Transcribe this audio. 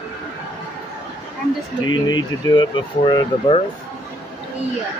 I'm just looking. Do you need to do it before the birth? Yeah.